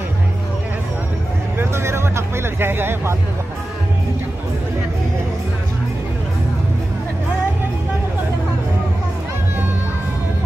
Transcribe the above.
फिर तो मेरे को ठप्पा ही लग जाएगा ये फालतू का।